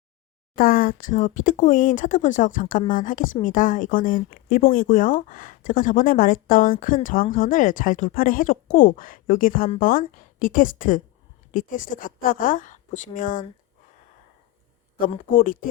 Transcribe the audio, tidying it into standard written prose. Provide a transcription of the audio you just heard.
저 비트코인 차트 분석 잠깐만 하겠습니다. 이거는 일봉이고요. 제가 저번에 말했던 큰 저항선을 잘 돌파를 해줬고 여기서 한번 retest 갔다가 보시면 넘고.